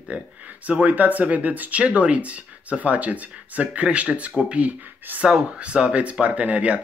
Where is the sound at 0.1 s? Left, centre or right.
Right.